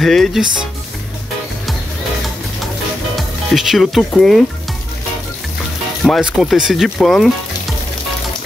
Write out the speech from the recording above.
Redes, estilo tucum, mas com tecido de pano.